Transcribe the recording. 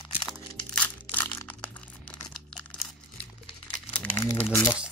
The one with the lost.